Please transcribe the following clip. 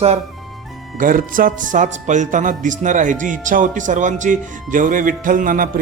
घरचाच साज पळताना दिसणार आहे. जी इच्छा होती सर्वांची, जेवरे विठ्ठल नाना.